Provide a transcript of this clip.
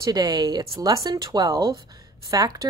Today it's lesson 12, Factor.